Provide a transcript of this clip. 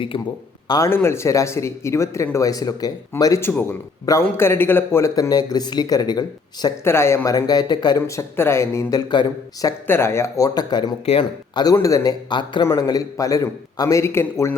ജീവിക്കുമ്പോൾ ആണുങ്ങൾ ശരാശരി 22 വയസ്സിലൊക്കെ മരിച്ചു പോകുന്നു. ബ്രൗൺ കരടികളെ പോലെ തന്നെ ഗ്രിസ്ലി കരടികൾ ശക്തരായ മരംകയറ്റക്കാരും ശക്തരായ നീന്തൽക്കാരും ശക്തരായ ഓട്ടക്കാരുമൊക്കെയാണ്. അതുകൊണ്ട് തന്നെ ആക്രമണങ്ങളിൽ പലരും അമേരിക്കൻ.